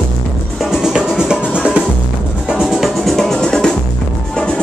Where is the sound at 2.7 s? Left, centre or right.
Centre.